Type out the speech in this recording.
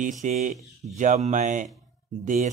से जब मैं देश।